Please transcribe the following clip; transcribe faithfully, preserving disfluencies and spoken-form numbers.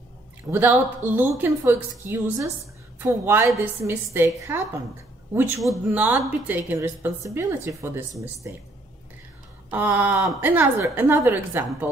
Without looking for excuses for why this mistake happened, which would not be taking responsibility for this mistake. Um, another, another example.